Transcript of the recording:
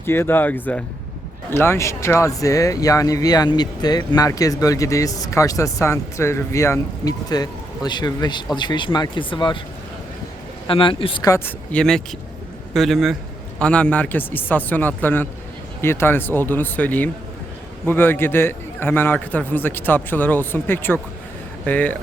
Türkiye daha güzel. Landstraße yani Wien Mitte merkez bölgedeyiz. Karşıda Center Wien Mitte alışveriş merkezi var. Hemen üst kat yemek bölümü, ana merkez istasyon hatlarının bir tanesi olduğunu söyleyeyim. Bu bölgede hemen arka tarafımızda kitapçılar olsun. Pek çok